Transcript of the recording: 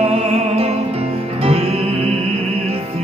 With